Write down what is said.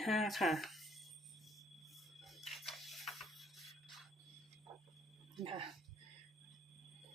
5 ค่ะ ค่ะ